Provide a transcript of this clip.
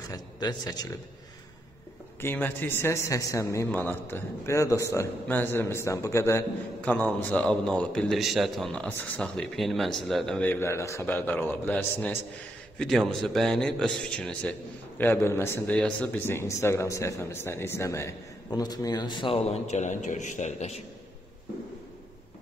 Xəttdə çəkilib. Qiyməti isə 80 min manatdır. Belə dostlar, mənzilimizdən bu qədər. Kanalımıza abunə olub bildirişlər tonunu açıq saxlayıb yeni mənzillərdən və evlərdən xəbərdar ola bilərsiniz. Videomuzu bəyənib öz fikrinizi rəy bölməsində yazıb bizi Instagram səhifəmizdən izləməyi unutmayın. Sağ olun, gələn görüşlərədək.